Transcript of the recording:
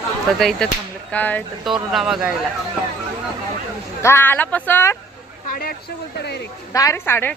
तर ते इथं थांबलेत काय तर तोरणा बघायला. काय आला पसंत? 850 बोलतो डायरेक्ट. डायरेक्ट.